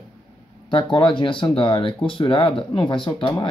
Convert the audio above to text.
Tá coladinha a sandália, é costurada, não vai soltar mais.